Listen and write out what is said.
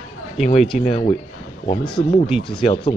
因为今天我们是目的就是要种。